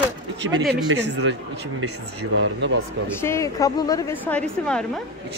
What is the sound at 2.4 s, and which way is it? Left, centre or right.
Speech, right.